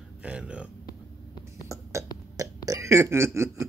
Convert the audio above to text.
And.